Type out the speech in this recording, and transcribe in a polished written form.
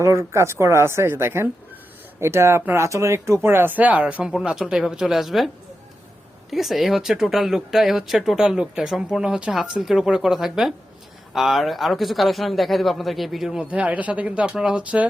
কাজ করা আছে। এই যে দেখেন, এটা আপনার আঁচলের একটু উপরে আছে, আর সম্পূর্ণ আঁচলটা এইভাবে চলে আসবে, ঠিক আছে? এই হচ্ছে টোটাল লুকটা, এই হচ্ছে টোটাল লুকটা, সম্পূর্ণ হচ্ছে হাফ সিল্কের উপরে করা থাকবে। আর আরো কিছু কালেকশন আমি দেখাই দেবো আপনাদেরকে এই ভিডিওর মধ্যে। আর এটার সাথে কিন্তু আপনারা হচ্ছে